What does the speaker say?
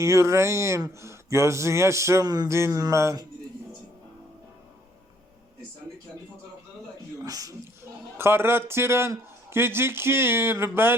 Yüreğim, gözyaşım dinmez. Kendine gelecek. E sen de kendi fotoğraflarını like'lıyormuşsun. Kara tren gecikir.